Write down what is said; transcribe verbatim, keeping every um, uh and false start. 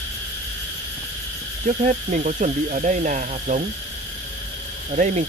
Trước hết mình có chuẩn bị ở đây là hạt giống. Ở đây mình